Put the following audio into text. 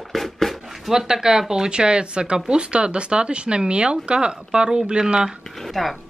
Вот такая получается капуста, достаточно мелко порублена. Так.